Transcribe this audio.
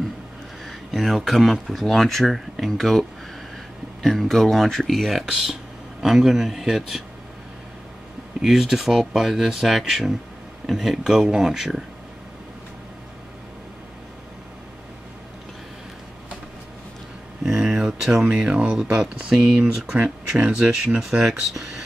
And it'll come up with Launcher and Go LauncherEX. I'm going to hit use default by this action and hit Go Launcher. And it'll tell me all about the themes, transition effects.